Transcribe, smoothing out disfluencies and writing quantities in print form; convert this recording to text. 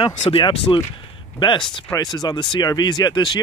So the absolute best prices on the CRVs yet this year.